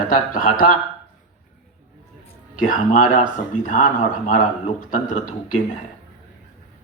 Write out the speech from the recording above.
था, कहा था कि हमारा संविधान और हमारा लोकतंत्र धोखे में है।